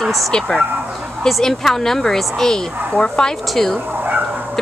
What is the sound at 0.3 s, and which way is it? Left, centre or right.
A woman's voice, centre.